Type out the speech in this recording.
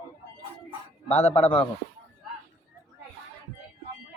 బాధపడమాకు.